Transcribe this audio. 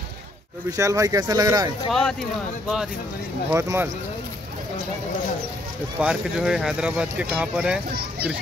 तो विशाल भाई कैसा लग रहा है? बहुत ही मस्त, बहुत ही मस्त, बहुत मस्त। पार्क जो है हैदराबाद के कहाँ पर है?